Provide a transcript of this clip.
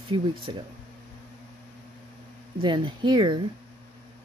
Few weeks ago. Then here,